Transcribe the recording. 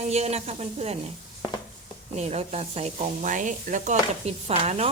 เยอะนะคะเพื่อนๆเนี่ย นี่เราตัดใส่กล่องไว้ แล้วก็จะปิดฝาเนาะ